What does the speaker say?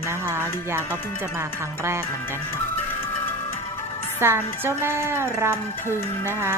นะคะลียาก็เพิ่งจะมาครั้งแรกเหมือนกันค่ะ ศาลเจ้าแม่รำพึงนะคะ